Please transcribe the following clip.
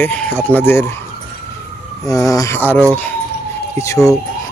আপনাদের আরও কিছু।